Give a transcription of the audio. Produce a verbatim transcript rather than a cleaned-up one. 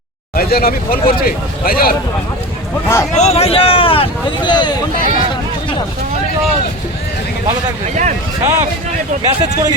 ভাইজান, আমি ফোন করছি ভাইজান। ও ভাইজান, ভালো থাকবেন। হ্যাঁ, মেসেজ করে।